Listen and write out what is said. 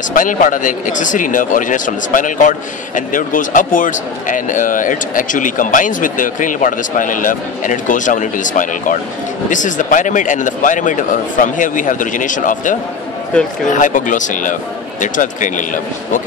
Spinal part of the accessory nerve originates from the spinal cord, and then it goes upwards, and it actually combines with the cranial part of the spinal nerve, and it goes down into the spinal cord. This is the pyramid, and the pyramid from here we have the origination of the hypoglossal nerve, the 12th cranial nerve. Okay.